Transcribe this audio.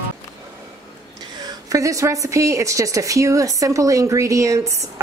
For this recipe, it's just a few simple ingredients.